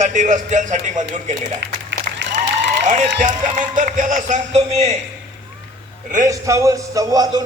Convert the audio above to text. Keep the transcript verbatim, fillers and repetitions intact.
रस्त्यांसाठी मंजूर केलेला आहे. आणि त्याच्यानंतर त्याला सांगतो मी, रेस्ट हाऊस सव्वा दोन.